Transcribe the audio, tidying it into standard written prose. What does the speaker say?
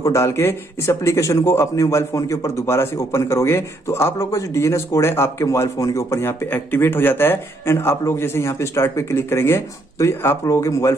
को डाल के इस एप्लीकेशन को अपने मोबाइल फोन के ऊपर दोबारा से ओपन करोगे तो आप लोगों का जो DNS code है आपके मोबाइल फोन के ऊपर यहाँ पे एक्टिवेट हो जाता है। एंड आप लोग जैसे यहाँ पे स्टार्ट पे क्लिक करेंगे तो ये आप लोगों के मोबाइल